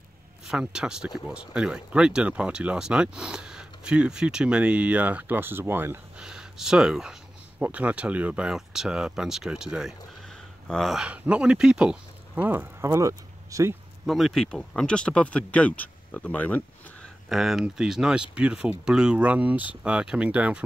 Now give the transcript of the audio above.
Fantastic it was. Anyway, great dinner party last night. Few too many glasses of wine. So, what can I tell you about Bansko today? Not many people. Ah, have a look. See? Not many people. I'm just above the goat at the moment, and these nice, beautiful blue runs coming down from